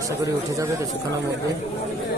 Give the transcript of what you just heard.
আশা করি উঠে যাবে কিছুক্ষণের মধ্যে।